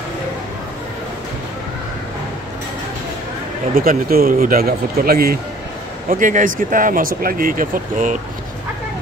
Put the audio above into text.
Oh, bukan, itu udah agak food court lagi. Oke guys, kita masuk lagi ke food court.